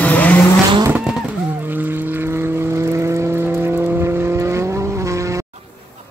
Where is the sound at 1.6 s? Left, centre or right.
Right.